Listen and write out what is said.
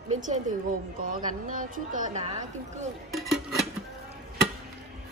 Bên trên thì gồm có gắn chút đá kim cương.